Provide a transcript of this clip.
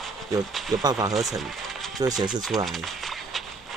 有办法合成，就会显示出来。